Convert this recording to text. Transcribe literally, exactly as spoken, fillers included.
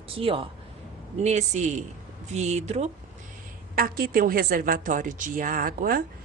Aqui, ó, nesse vidro. Aqui tem um reservatório de água.